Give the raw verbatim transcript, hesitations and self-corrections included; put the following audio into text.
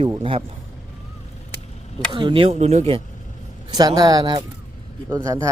อยู่นะครับ ดูดูนิ้วดูนิ้วแก สารทานะครับ โดนสารทา